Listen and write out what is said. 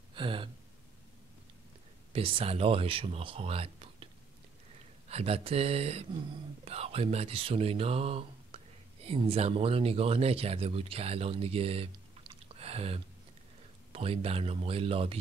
به صلاح شما خواهد بود. البته آقای مدیسون و اینا این زمان رو نگاه نکرده بود که الان دیگه با این برنامه های لابی.